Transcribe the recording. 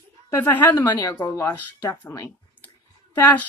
But if I had the money, I'd go Lush, definitely.